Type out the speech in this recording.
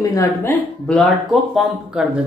Minute में blood को pump कर देता।